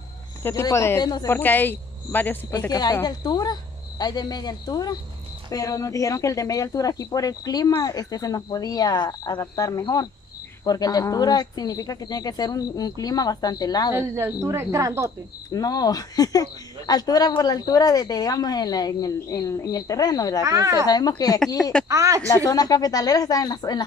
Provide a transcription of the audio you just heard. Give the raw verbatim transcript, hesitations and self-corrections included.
¿Qué tipo de...? No porque hay varios tipos de café. es que Hay de altura, hay de media altura, pero nos dijeron que el de media altura aquí por el clima este se nos podía adaptar mejor. Porque el de Ah. altura significa que tiene que ser un, un clima bastante helado. El de altura es grandote. No, altura por la altura de, de digamos, en, la, en, el, en, en el terreno, ¿verdad? Ah. Que sabemos que aquí ah, las zonas cafetaleras están en las, en las